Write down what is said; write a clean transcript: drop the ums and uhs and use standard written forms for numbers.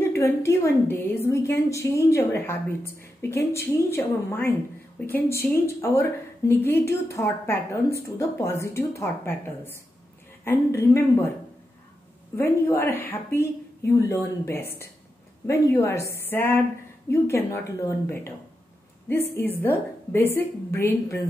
In 21 days, we can change our habits, we can change our mind, we can change our negative thought patterns to the positive thought patterns. And remember, when you are happy, you learn best. When you are sad, you cannot learn better. This is the basic brain principle.